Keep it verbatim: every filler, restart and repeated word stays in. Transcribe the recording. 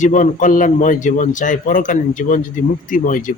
জীবন কল্যাণময় জীবন চাই, পরকালীন জীবন যদি মুক্তিময় জীবন।